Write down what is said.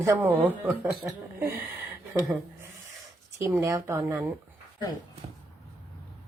นื้อหมู ชิมแล้วตอนนั้นใช่